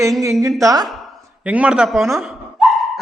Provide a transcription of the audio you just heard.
ಹೆಂಗಿಂತ ಹೆಂಗ್ ಮಾಡ್ದಪ್ಪ ಅವನು?